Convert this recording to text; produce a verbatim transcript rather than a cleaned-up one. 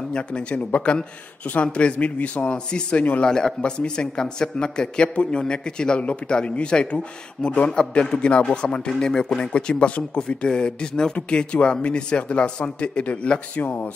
Ñàkk nañ seenu bakkan, soixante-treize mille huit cent six ñoo laale ak mbas mi, cinquante-sept nag képp ñoo nekk ci lal l'hôpital yi ñuy saytu. Mu doon ab deltu ginnaaw boo xamante ni nemmeeku nañ ko ci mbasum Covid dix-neuf, tukkee ci waa ministère de la Santé et de l'Action.